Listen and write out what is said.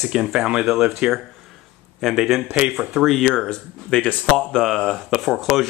Mexican family that lived here, and they didn't pay for 3 years. They just fought the foreclosure.